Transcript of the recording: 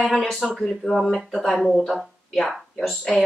Ihan jos on kylpyammetta tai muuta. Ja jos ei